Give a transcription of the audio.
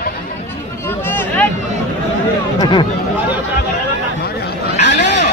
Hello.